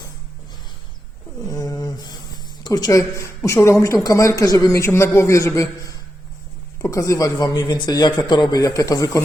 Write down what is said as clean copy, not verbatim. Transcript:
Kurczę, muszę uruchomić tą kamerkę, żeby mieć ją na głowie, żeby pokazywać Wam mniej więcej, jak ja to robię, jak ja to wykonuję.